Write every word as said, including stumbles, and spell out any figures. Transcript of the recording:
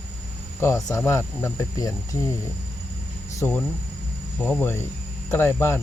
ก็สามารถนำไปเปลี่ยนที่ ศูนย์ หัวเว่ยใกล้บ้าน